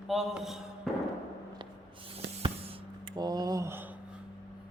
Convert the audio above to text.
아. 아.